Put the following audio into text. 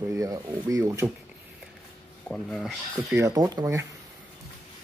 Rồi ổ bi ổ trục còn cực kỳ là tốt các bác nhé.